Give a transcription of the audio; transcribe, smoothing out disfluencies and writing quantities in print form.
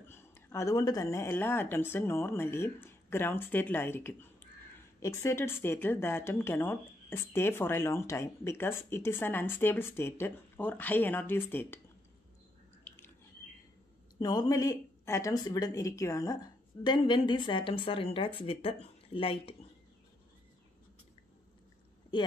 അതുകൊണ്ട് തന്നെ എല്ലാ ആറ്റംസും നോർമലി ഗ്രൗണ്ട് സ്റ്റേറ്റിലായിരിക്കും. Excited സ്റ്റേറ്റിൽ the atom cannot stay for a long time because it is an unstable state or high energy state. Normally atoms ഇവിടെ ഇരിക്കുകയാണ്. Then when these atoms are interacts with light, ഈ